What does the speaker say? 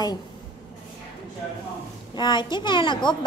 Rồi tiếp theo là của.